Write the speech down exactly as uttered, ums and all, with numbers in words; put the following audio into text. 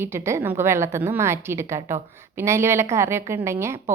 ഇട്ടിട്ട് നമുക്ക് വെള്ളത്തിൽ നിന്ന് മാറ്റിയെടുക്കാം കേട്ടോ. പിന്നെ അതിൽ വല്ല കറിയൊക്കെ ഉണ്ടെങ്കിൽ.